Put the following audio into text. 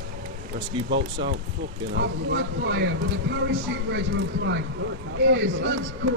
Rescue bolts out. Fucking hell. Our flag flyer with the Parachute Regiment flag is Lance.